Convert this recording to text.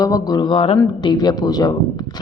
గురువారం దివ్య పూజ.